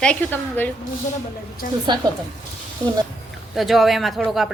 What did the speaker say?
રાખ્યું તમને ગળ્યું? બરાબર લાગ્યું. તું સાખો તમે તું. તો જો હવે એમાં થોડુંક આપણે.